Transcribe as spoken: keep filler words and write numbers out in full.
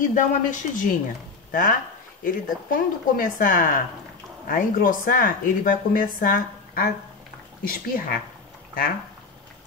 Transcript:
E dá uma mexidinha, tá? Ele, quando começar a engrossar, ele vai começar a espirrar, tá?